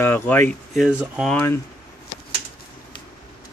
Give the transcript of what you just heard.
Light is on.